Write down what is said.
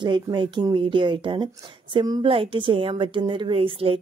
Bracelet making video ആയിട്ടാണ്. സിമ്പിളായിട്ട് ചെയ്യാൻ പറ്റുന്നൊരു ബ്രേസ്ലെറ്റ്.